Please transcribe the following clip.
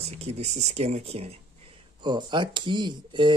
Aqui desse esquema aqui, né? Ó, aqui é.